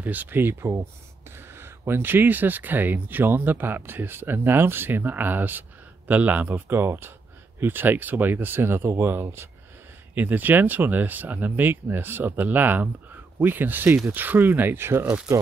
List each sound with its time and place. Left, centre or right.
0.0 s speech: right
10.1 s speech: right